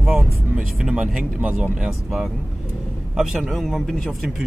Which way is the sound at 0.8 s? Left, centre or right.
Centre.